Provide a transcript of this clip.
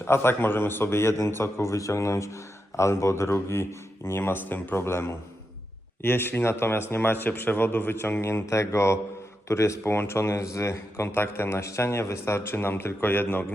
A tak możemy sobie jeden cokół wyciągnąć albo drugi, nie ma z tym problemu. Jeśli natomiast nie macie przewodu wyciągniętego, który jest połączony z kontaktem na ścianie, wystarczy nam tylko jedno.